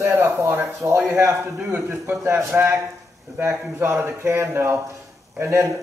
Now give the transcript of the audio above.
Setup on it, so all you have to do is just put that back. The vacuum's out of the can now, and then